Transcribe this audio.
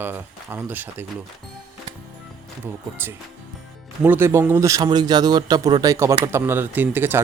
আনন্দের সাথে এগুলো উপভোগ করছি। মূলত এই বঙ্গবন্ধু সামরিক জাদুঘরটা পুরোটাই কভার করতে আপনার 3 থেকে 4।